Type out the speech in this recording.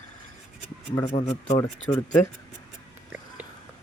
ഇവിടെ ഒന്ന് തുടച്ചു കൊടുത്ത്.